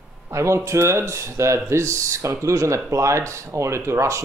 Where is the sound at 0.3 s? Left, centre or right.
Right.